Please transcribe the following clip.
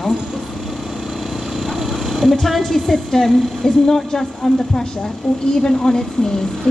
The maternity system is not just under pressure or even on its knees.